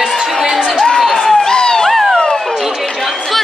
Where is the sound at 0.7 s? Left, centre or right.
Left.